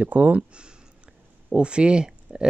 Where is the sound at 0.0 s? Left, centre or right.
Right.